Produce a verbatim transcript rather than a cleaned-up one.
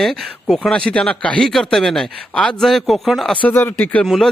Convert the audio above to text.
कोकणाशी त्यांना काही कर्तव्य नाही. आज जर हे कोकण असं जर टिक मुलं.